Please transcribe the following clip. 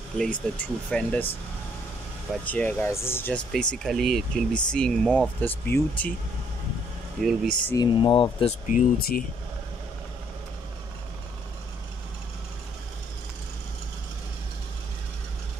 Place the two fenders. But yeah guys, this is just basically it. You'll be seeing more of this beauty. You'll be seeing more of this beauty.